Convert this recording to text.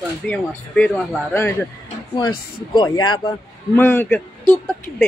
Maçãzinha, umas peras, umas laranjas, umas goiaba, manga, tudo aqui dentro.